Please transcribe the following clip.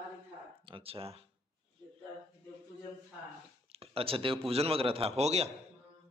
अच्छा। देव पूजन था। अच्छा, देव पूजन वगैरह था, हो गया।